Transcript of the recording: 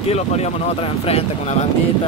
Aquí lo poníamos nosotros enfrente con la bandita.